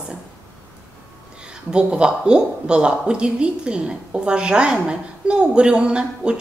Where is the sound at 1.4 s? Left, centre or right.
Centre.